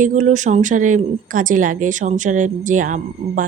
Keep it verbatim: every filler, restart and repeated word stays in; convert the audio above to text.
এগুলো সংসারে কাজে লাগে, সংসারের যে।